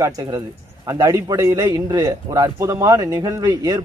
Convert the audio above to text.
காட்டுகிறது. அந்த அடிப்படையிலே இன்று ஒரு அற்புதமான நிகழ்வை.